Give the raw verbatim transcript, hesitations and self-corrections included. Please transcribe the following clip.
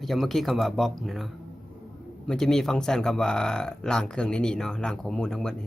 จะมาคลิกคำว่าบล็อกเนี่ยเนาะ มันจะมีฟังก์ชันคำว่าล้างเครื่องในนี่เนาะล้างข้อมูลทั้งหมด.